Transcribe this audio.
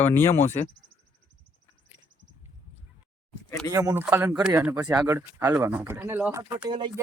નિયમો છે, એ નિયમોનું પાલન કરી અને પછી આગળ હાલવાનું આપણે. અને લોહર પટેલ લઈ.